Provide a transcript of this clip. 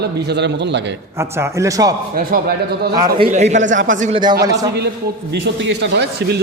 20,000-এর মতন লাগে। আচ্ছা, এলে সব? হ্যাঁ, সব রাইডার যত আছে। আর এই ফেলে যে আপাচিগুলো দেওয়া বলে? আপাচি গেলে 20 থেকে স্টার্ট হয়, সিভিল।